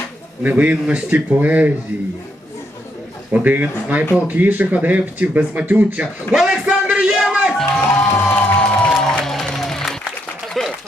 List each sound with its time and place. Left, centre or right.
0.4 s speech: right
3.3 s speech: right
6.3 s a sound: centre
7.8 s music: left
8.5 s music: centre
8.9 s music: centre
10.5 s a sound: centre